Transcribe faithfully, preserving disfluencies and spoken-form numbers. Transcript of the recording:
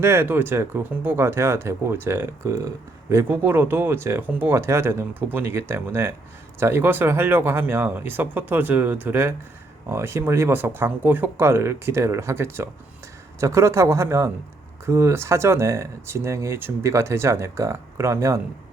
국내에도 이제 그 홍보가 돼야 되고 이제 그 외국으로도 이제 홍보가 돼야 되는 부분이기 때문에, 자, 이것을 하려고 하면 이 서포터즈들의 어, 힘을 입어서 광고 효과를 기대를 하겠죠. 자, 그렇다고 하면 그 사전에 진행이 준비가 되지 않을까. 그러면.